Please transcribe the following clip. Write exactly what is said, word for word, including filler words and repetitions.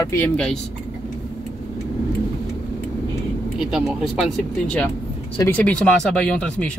R P M guys. Kita mo, responsive din siya. So ibig sabihin sumasabay yung transmission.